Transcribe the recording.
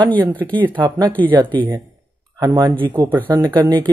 यंत्र की स्थापना की जाती है। हनुमान जी को प्रसन्न करने के